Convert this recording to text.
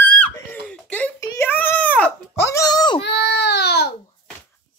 Goofy off! Oh no! No!